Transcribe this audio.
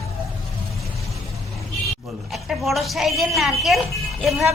একটা বড় সাইজের নারকেল এভাবে।